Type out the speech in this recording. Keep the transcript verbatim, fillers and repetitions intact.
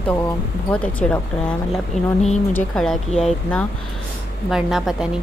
तो बहुत अच्छे डॉक्टर हैं, मतलब इन्होंने ही मुझे खड़ा किया है इतना, वरना पता नहीं।